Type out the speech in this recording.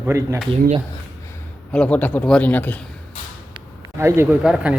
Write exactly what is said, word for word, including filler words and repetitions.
ભરી જ નાખી, સમજ્યા? હાલો, ફટાફટ વારી નાખી. આવી જાય કોઈ કારખાને.